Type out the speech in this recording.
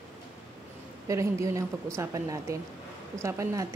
Pero hindi yun ang pag-usapan natin. Usapan natin.